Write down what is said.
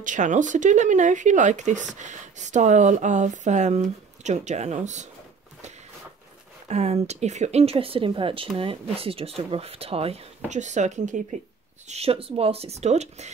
Channel. So do let me know if you like this style of junk journals. And if you're interested in purchasing it, this is just a rough tie, just so I can keep it shut whilst it's stood.